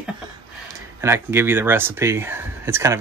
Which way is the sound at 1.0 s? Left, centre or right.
Centre.